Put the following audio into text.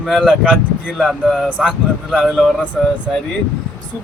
மேலே காற்று கீழே அந்த சாங் வருதுல, அதில் வர்ற சாரி.